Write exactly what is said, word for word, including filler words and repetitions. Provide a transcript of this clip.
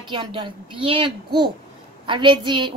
Ki anndan byen gou. A vle di.